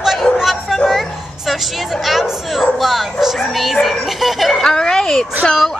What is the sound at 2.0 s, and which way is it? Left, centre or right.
Bow-wow, centre.